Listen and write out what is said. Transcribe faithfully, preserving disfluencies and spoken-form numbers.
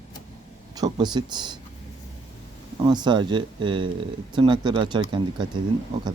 Çok basit. Ama sadece e, tırnakları açarken dikkat edin. O kadar.